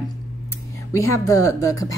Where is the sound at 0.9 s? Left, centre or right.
Centre.